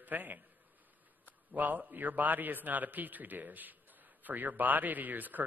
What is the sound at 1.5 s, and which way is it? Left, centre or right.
Speech, right.